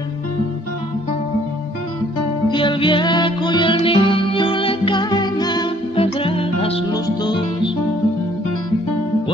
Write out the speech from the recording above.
Y el viejo y el niño le caen a pedradas los dos.